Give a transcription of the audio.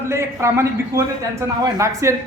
एक प्रामाणिक भिक्खू होते, त्यांचं नाव आहे नागसेन.